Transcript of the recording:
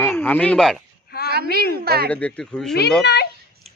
Hummingbird. পাখিটা দেখতে খুবই সুন্দর।